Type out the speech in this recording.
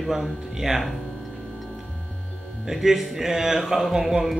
Want ja, het is gewoon.